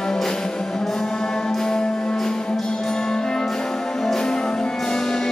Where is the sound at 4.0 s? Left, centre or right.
Centre.